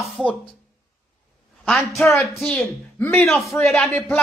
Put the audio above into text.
Foot. And 13, mi nuh fraid and di